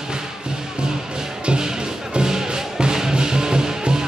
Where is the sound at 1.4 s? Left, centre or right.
Right.